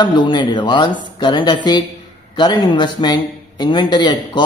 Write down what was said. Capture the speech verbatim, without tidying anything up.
Loan and advance, current asset, current investment, inventory at cost.